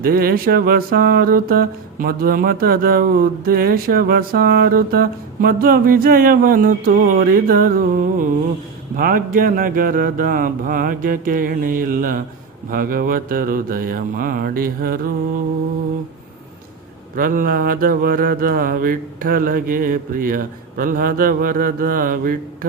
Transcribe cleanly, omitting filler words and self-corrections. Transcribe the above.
ದೇಶವ ಸಾರುತ ಮಧ್ವಮತದ ಉದ್ದೇಶವ ಸಾರುತ ಮಧ್ವ ವಿಜಯವನ್ನು ತೋರಿದರು. ಭಾಗ್ಯನಗರದ ಭಾಗ್ಯಕ್ಕೆ ಎಣೆಯಿಲ್ಲ, ಭಾಗವತರು ದಯ ಮಾಡಿಹರು. ಪ್ರಹ್ಲಾದ ವರದ ವಿಠ್ಠಲಗೆ ಪ್ರಿಯ, ಪ್ರಹ್ಲಾದ ವರದ ವಿಠ್ಠ.